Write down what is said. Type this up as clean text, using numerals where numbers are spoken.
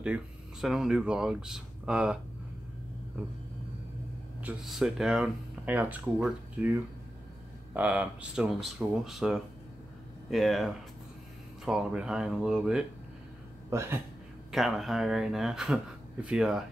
Do so I don't do vlogs. Just sit down. I got schoolwork to do. Still in school, so yeah, falling behind a little bit, but kind of high right now. If you